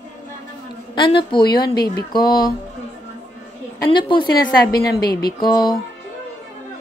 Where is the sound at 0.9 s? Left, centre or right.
Centre.